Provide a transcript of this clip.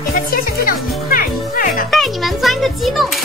给它切成这种一块一块的，带你们钻个鸡洞。